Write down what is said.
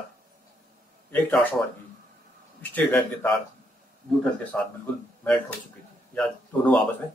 एक ट्रांसफार्मर की straight line के तार न्यूट्रल के साथ बिल्कुल मेल्ट हो चुकी थी या दोनों आपस में।